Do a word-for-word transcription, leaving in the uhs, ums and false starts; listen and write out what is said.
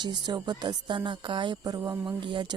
सोबत असताना काय पर्वा मग या.